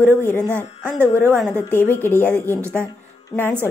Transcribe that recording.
உறவு இருந்தால் அந்த உறவானது தேவை கிடையாது என்றுதான் நான் சொல்ல.